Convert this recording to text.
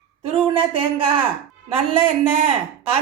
துருவுன தேங்காய், நல்ல எண்ணெய்.